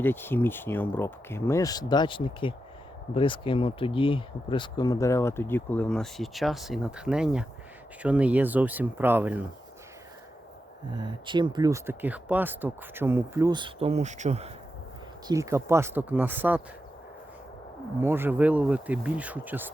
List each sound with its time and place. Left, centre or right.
0.0 s speech: centre
10.9 s speech: centre
15.3 s speech: centre
18.0 s speech: centre